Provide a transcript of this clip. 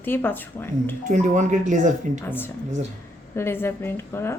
5 point. 21 carat laser print. আচ্ছা। Laser. Laser print করা।